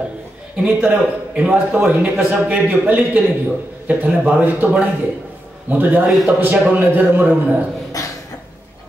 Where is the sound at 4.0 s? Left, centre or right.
Right.